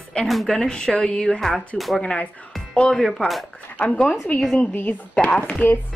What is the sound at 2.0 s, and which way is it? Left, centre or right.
Speech, left.